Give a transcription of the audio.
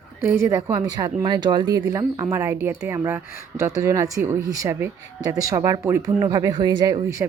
তো এই যে দেখো আমি মানে জল দিয়ে দিলাম আমার আইডিয়াতে, আমরা যতজন আছি ওই হিসাবে, যাতে সবার পরিপূর্ণভাবে হয়ে যায় ওই হিসাবে।